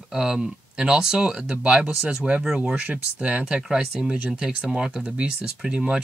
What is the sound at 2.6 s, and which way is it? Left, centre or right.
Speech, right.